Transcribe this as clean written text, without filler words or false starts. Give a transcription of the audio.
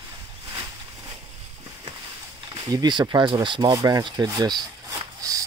You'd be surprised what a small branch could just